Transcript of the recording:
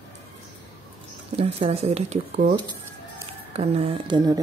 Nah, saya rasa sudah cukup karena janurnya.